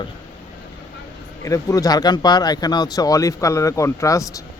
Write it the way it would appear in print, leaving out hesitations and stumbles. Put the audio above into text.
এটা পুরো ঝাড়খান্ড পাড়। এখানে হচ্ছে অলিভ কালারের কন্ট্রাস্ট।